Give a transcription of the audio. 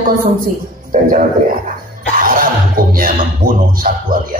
Konsumsi. Dan jangan pelihara. Haram hukumnya membunuh satwa liar.